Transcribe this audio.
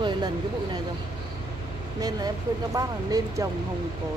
10 lần cái bụi này rồi. Nên là em khuyên các bác là nên trồng hồng cổ.